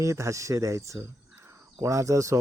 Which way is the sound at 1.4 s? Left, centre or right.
Right.